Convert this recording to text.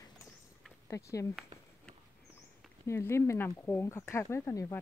ตะเข็ม นี่ริมแม่น้ำโขงคักๆ เลยตอนนี้วัด